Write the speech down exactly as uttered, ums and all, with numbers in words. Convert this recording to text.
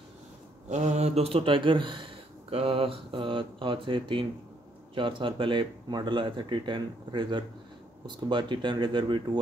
दोस्तों, टाइगर का आज से तीन चार साल पहले मॉडल आया था T ten razor, उसके बाद T ten razor we to.